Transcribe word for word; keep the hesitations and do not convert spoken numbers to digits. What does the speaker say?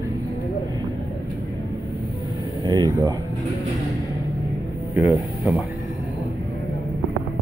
There you go. Good. Come on.